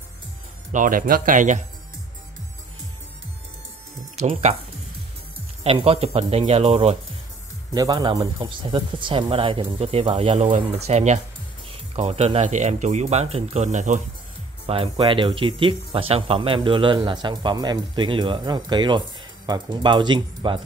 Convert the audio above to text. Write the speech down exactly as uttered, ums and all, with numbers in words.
Lo đẹp ngất ngay nha. Đúng cặp. Em có chụp hình trên Zalo rồi. Nếu bác nào mình không thích, thích xem ở đây thì mình có thể vào Zalo em mình xem nha. Còn trên đây thì em chủ yếu bán trên kênh này thôi. Và em que đều chi tiết, và sản phẩm em đưa lên là sản phẩm em tuyển lựa rất là kỹ rồi, và cũng bao zin và.